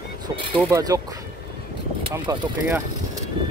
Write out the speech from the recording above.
Soktobajok. Kam ka·tokenga.